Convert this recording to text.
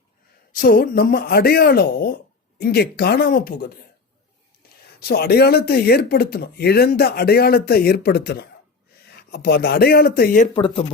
So நம்ம அடையாளம் இங்கே காணாம போகுது. ஸோ அடையாளத்தை ஏற்படுத்தணும், இழந்த அடையாளத்தை ஏற்படுத்தணும். அப்போ அந்த அடையாளத்தை ஏற்படுத்தும்.